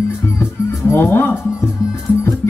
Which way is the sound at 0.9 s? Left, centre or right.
Left.